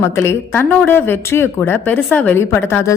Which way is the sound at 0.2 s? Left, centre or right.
Centre.